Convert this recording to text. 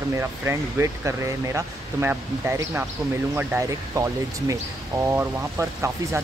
मेरा friend wait कर रहे हैं मेरा, तो मैं अब डायरेक्ट मैं आपको मिलूँगा डायरेक्ट कॉलेज में। और वहाँ पर काफ़ी ज़्यादा।